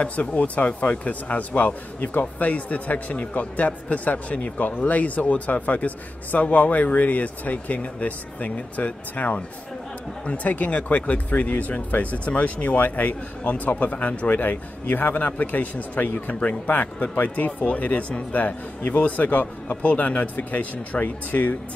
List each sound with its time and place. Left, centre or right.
0.0 s speech: left
14.3 s speech: left